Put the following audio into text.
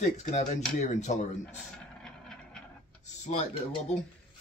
Stick's going to have engineering tolerance. Slight bit of wobble.